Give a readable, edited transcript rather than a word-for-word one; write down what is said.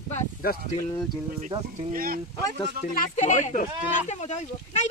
Just chill, chill, just chill, just chill. লাস্টে মজা হইব।